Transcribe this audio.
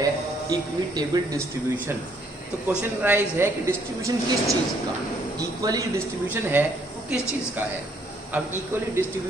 Equitable distribution. तो question rise है कि डिस्ट्रीब्यूशन किस चीज़ का, इक्वली डिस्ट्रीब्यूशन है वो किस चीज़ का है। अब इक्वली डिस्ट्रीब्यूशन।